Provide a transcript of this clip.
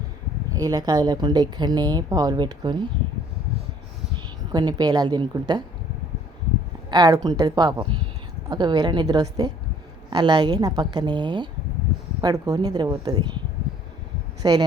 ఇలా కదలకుండా ఇక్కడనే పావులు పెట్టుకొని కొన్ని పేలాలు తినుకుంటా ఆడుకుంటుంది పాపం. ఒకవేళ నిద్ర వస్తే అలాగే నా పక్కనే పడుకొని నిద్రపోతుంది. సైలెంట్.